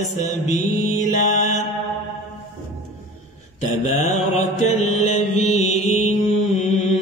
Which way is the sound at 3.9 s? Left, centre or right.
Left.